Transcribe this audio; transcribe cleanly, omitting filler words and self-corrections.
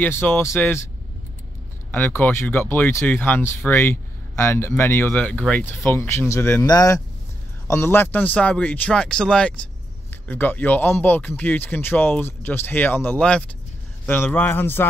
Sources, and of course you've got Bluetooth, hands-free, and many other great functions within there. On the left hand side we've got your track select, we've got your onboard computer controls just here on the left. Then on the right hand side